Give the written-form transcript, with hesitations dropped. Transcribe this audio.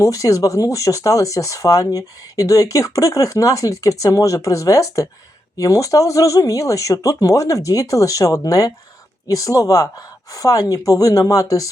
І збагнув, що сталося з Фанні, і до яких прикрих наслідків це може призвести, йому стало зрозуміло, що тут можна вдіяти лише одне, і слова «Фанні повинна мати